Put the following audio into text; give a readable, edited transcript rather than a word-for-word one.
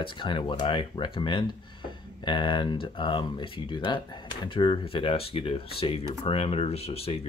That's kind of what I recommend. And if you do that, enter. If it asks you to save your parameters or save